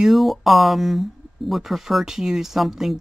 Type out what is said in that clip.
You would prefer to use something